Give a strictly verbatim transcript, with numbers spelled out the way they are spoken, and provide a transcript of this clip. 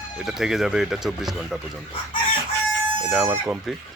এটা থেকে যাবে এটা চব্বিশ ঘন্টা পর্যন্ত। এটা আমার কমপ্লিট।